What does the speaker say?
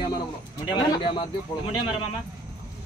ମୁଣ୍ଡିଆ ମାର, ମୁଣ୍ଡିଆ ମାର ମାମା।